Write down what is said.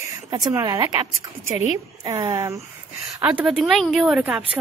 பச்சை மிளகாயில் கேப்சிகம் செடி. அடுத்து பார்த்தீங்கன்னா இங்கேயும் ஒரு கேப்சிகம்.